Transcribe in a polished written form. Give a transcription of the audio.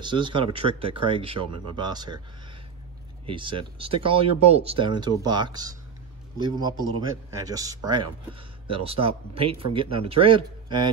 This is kind of a trick that Craig showed me, my boss here. He said, stick all your bolts down into a box, leave them up a little bit, and just spray them. That'll stop paint from getting on the tread, and